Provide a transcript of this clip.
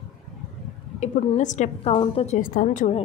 ఇప్పుడు నేను స్టెప్ కౌంట్తో చేస్తాను చూడండి.